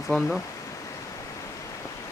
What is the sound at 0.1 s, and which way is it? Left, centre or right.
Speech, centre.